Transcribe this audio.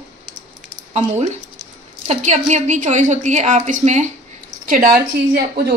अमूल। सबकी अपनी अपनी चॉइस होती है। आप इसमें चेडार चीज़ या आपको जो